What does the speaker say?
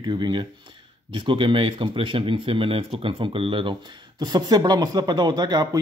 Tubing है, जिसको कि मैं इस कंप्रेशन रिंग से मैंने इसको कंफर्म कर लेता हूँ। तो सबसे बड़ा मसला पैदा होता है कि आपको।